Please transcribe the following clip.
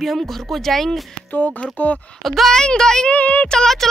हम घर को जाएंगे तो घर को गाएंगे, चलो चलो।